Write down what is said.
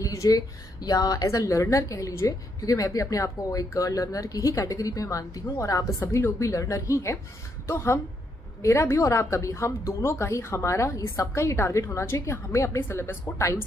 लीजिए या as a learner कह लीजिए, क्योंकि मैं भी अपने आप को एक लर्नर की ही कैटेगरी में मानती हूँ और आप सभी लोग भी लर्नर ही हैं। तो हम, मेरा भी और आपका भी, हम दोनों का ही, हमारा ये सबका ये टारगेट होना चाहिए कि हमें अपने सिलेबस को टाइम।